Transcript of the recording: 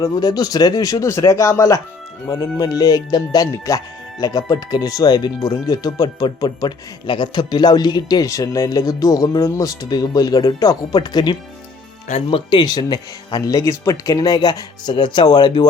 उद्या दुसऱ्या दिवशी दुसऱ्या कामाला. म्हणून म्हणले एकदम दणका लगा पटकनी सोयाबीन भरून घेतो पटपट पटपट. लगा थप्पी लावली की टेन्शन नाही, लगेच दोघं मिळून मस्तपैकी बैलगाडी टाकू पटकनी आणि मग टेन्शन नाही. आणि लगेच पटकनी नाही का सगळं चवाळा बिवाळा.